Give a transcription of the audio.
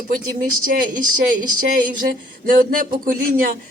Потім іще, іще, іще, і вже не одне покоління.